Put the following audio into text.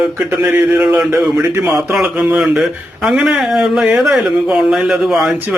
കിട്ടുന്ന രീതിയിലുള്ളതുണ്ട്, ഹ്യൂമിഡിറ്റി മാത്രം അളക്കുന്നതുണ്ട്. അങ്ങനെ ഉള്ള ഏതായാലും നിങ്ങൾക്ക് ഓൺലൈനിൽ അത് വാങ്ങിച്ച്.